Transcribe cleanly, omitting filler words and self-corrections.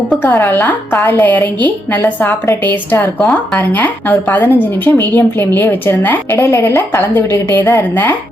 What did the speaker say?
உப்பு காரம்லாம் காயில இறங்கி நல்லா சாப்பிட டேஸ்டா இருக்கும். பாருங்க, நான் ஒரு 15 நிமிஷம் மீடியம் ஃப்ளேம்லயே வச்சிருந்தேன். இடையில இடையில கலந்து விட்டுக்கிட்டே தான் இருந்தேன்.